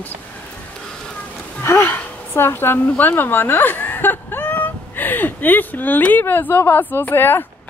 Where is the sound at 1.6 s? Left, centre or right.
Left.